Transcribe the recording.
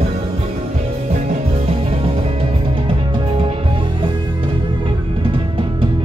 (no speech)